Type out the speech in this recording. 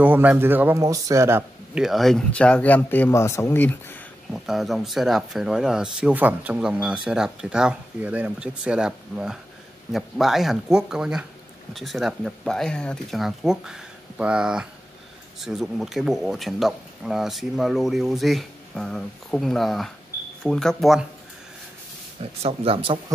Hôm nay em giới thiệu các bác mẫu xe đạp địa hình Chagen TM6000, một dòng xe đạp phải nói là siêu phẩm trong dòng xe đạp thể thao. Thì ở đây là một chiếc xe đạp nhập bãi Hàn Quốc các bác nhé, một chiếc xe đạp nhập bãi thị trường Hàn Quốc và sử dụng một cái bộ chuyển động là Shimano Deore, khung là full carbon, sóc giảm sóc.